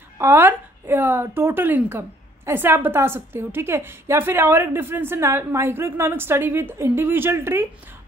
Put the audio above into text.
और total income, ऐसे आप बता सकते हो, ठीक है। या फिर और एक डिफरेंस है micro economic study with individual tree।